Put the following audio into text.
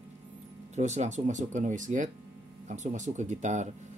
Terus langsung masuk ke noise gate, langsung masuk ke gitar.